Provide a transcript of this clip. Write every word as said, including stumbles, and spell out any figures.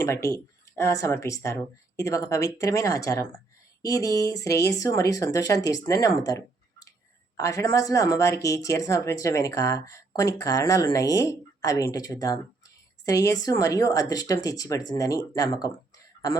బట్టి సమర్పిస్తారు. ఇది ఒక పవిత్రమైన ఆచారం. ఇది శ్రేయస్సు మరియు సంతోషాన్ని తెస్తుందని నమ్ముతారు. ఆషాఢ మాసంలో అమ్మవారికి చీర సమర్పించడం వెనుక కొన్ని కారణాలు ఉన్నాయి. అవేంటో చూద్దాం. శ్రేయస్సు మరియు అదృష్టం తెచ్చిపెడుతుందని నమ్మకం. అమ్మ.